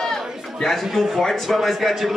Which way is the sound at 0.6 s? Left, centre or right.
Centre.